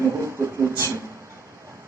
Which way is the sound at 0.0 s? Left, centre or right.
Right.